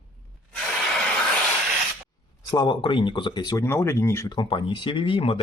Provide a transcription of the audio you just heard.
Слава Україні, козаки! Сьогодні на огляді ніж від компанії CVV, модель.